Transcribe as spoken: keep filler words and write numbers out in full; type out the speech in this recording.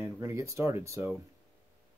And we're gonna get started. So.